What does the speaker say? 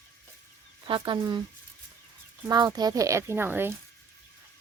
พากันเมาแท้ๆพี่น้องเอ้ย